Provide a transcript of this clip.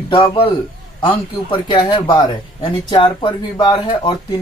Double अंक के ऊपर क्या है, बार है, यानी 4 पर भी बार है और 3।